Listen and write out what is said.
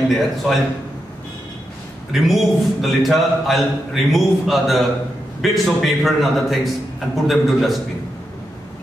There. So I'll remove the litter, I'll remove the bits of paper and other things and put them into dustbin.